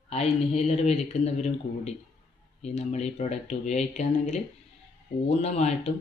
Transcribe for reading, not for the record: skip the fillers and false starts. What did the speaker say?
ആ ഇൻഹേലർ വലിക്കുന്നവരും കൂടി നമ്മൾ ഈ പ്രൊഡക്റ്റ് ഉപയോഗിക്കുകയാണെങ്കിൽ പൂർണ്ണമായിട്ടും.